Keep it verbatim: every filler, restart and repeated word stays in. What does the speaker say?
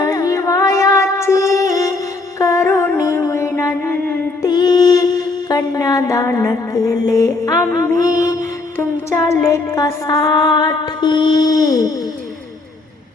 वयाची करुणी विनंती, कन्यादान केले आम्ही तुमच्या लेकासाठी.